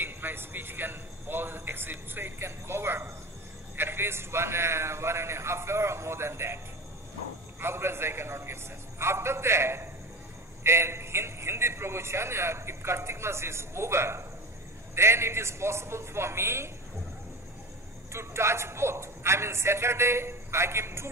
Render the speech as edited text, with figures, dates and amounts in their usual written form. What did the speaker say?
My speech can all exceed, so it can cover at least 1.5 hour or more than that. Otherwise I cannot get satisfied. After that, in Hindi Pravachana, if Kartik Mas is over, then it is possible for me to touch both. I mean, Saturday I give 2